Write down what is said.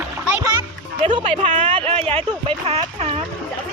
ใบพัด เดี๋ยวถูกใบพัดเออย้ายถูกใบพัดครับ